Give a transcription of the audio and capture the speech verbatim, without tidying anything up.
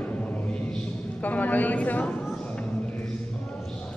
Como lo hizo. Como lo hizo San Andrés Apóstol.